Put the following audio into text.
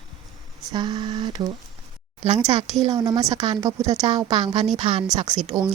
สาธุ หลังจากที่เรานมัสการพระพุทธเจ้าปางพระนิพพานศักดิ์สิทธิ์องค์